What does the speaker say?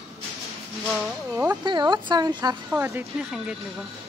Нөгөө уут савыг тарахгүй бол эднийх ингээд нөгөө.